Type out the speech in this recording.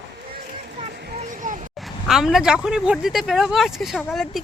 আমরা যখনই ভোট দিতে বেরোবো আজকে সকালের দিকে।